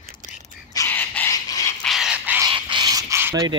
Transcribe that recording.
Moved.